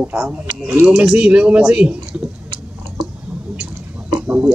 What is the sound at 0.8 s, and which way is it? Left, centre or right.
Speech, centre.